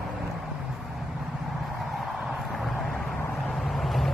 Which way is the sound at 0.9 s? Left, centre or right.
Centre.